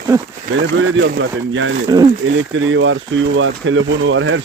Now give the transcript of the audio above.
Ben hep öyle diyorum zaten. Yani elektriği var, suyu var, telefonu var, her